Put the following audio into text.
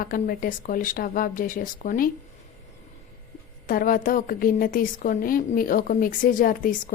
పక్కన పెట్టేసుకోవాలి. Stove off చేసేసుకొని తర్వాత ఒక గిన్నె తీసుకొని ఒక మిక్సీ జార్ తీసుకొని.